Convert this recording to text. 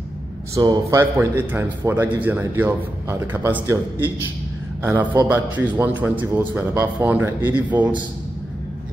So 5.8 times 4, that gives you an idea of the capacity of each. And our 4 batteries, 120 volts, we're at about 480 volts.